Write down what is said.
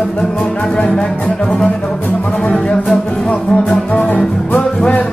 Let alone not right back in a double running, double fist, mono, mono, jail cell, smoke, don't know. Which way.